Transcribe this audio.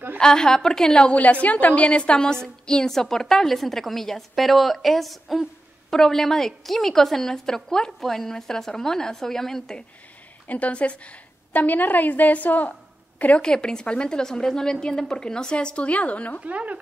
Ajá, porque en la ovulación también estamos insoportables, entre comillas, pero es un problema de químicos en nuestro cuerpo, en nuestras hormonas, obviamente. Entonces, también a raíz de eso, creo que principalmente los hombres no lo entienden porque no se ha estudiado, ¿no? Claro.